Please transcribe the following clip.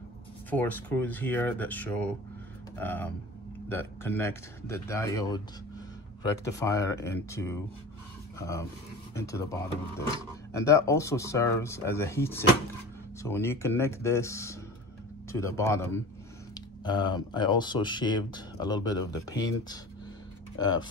Four screws here that show that connect the diode rectifier into the bottom of this, and that also serves as a heatsink. So when you connect this to the bottom, I also shaved a little bit of the paint.